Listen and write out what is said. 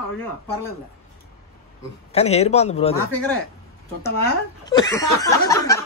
పర్లేదు. కానీ హెయిర్ బాగుంది బ్రో. మా ఫిగరే చూస్తావా?